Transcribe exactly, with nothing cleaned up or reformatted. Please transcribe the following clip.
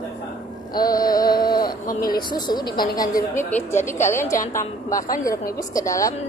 e, memilih susu dibandingkan jeruk nipis, jadi kalian jangan tambahkan jeruk nipis ke dalam.